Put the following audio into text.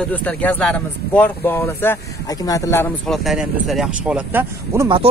Do'stlar, gazlarimiz bor, xudo xohlasa, akkumulyatorlarimiz holatlari ham do'stlar yaxshi holatda. Buni motor.